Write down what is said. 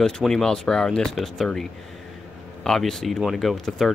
Goes 20 miles per hour and this goes 30. Obviously, you'd want to go with the 30.